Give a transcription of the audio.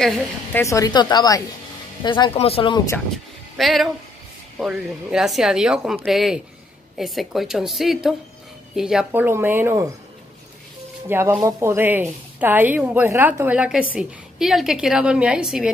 Tesorito estaba ahí. Ustedes saben cómo son los muchachos. Pero, gracias a Dios, compré ese colchoncito y ya por lo menos ya vamos a poder estar ahí un buen rato, ¿verdad que sí? Y el que quiera dormir ahí, si viene.